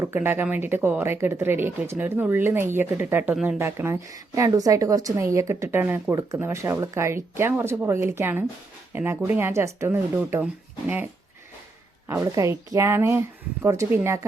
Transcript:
മുറുക്കുണ്ടാക്കാൻ വേണ്ടിയിട്ട് കോറയൊക്കെ എടുത്ത് റെഡിയാക്കി വെച്ചിട്ടുണ്ട്. ഒരു നുള്ളി നെയ്യൊക്കെ ഇട്ടിട്ടൊന്ന് ഉണ്ടാക്കണം. 2 ദിവസമായിട്ട് കുറച്ച് നെയ്യൊക്കെ ഇട്ടിട്ടാണ് കൊടുക്കുന്നത്. പക്ഷെ അവൾ കഴിക്കാൻ കുറച്ച് പുറകിലേക്കാണ്. എന്നാൽ കൂടി ഞാൻ ജസ്റ്റ് ഒന്ന് ഇടും കേട്ടോ. പിന്നെ അവൾ കഴിക്കാൻ കുറച്ച് പിന്നാക്കം.